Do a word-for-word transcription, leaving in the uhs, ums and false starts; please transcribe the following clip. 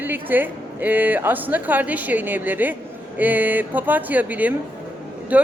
Birlikte e, aslında kardeş yayın evleri e, Papatya Bilim.